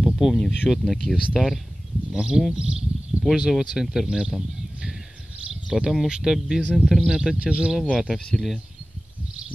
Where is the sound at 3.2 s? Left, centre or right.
Right.